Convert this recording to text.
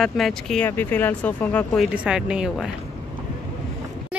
Match किया। अभी फ़िलहाल सोफ़ों का कोई डिसाइड नहीं हुआ है।